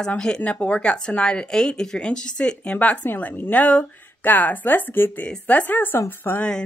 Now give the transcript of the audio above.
I'm hitting up a workout tonight at 8. If you're interested, inbox me and let me know. Guys, let's get this. Let's have some fun.